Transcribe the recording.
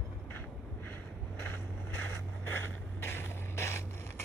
(no speech)